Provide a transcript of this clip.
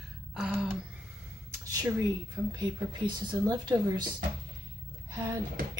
Cherie from Paper Pieces and Leftovers had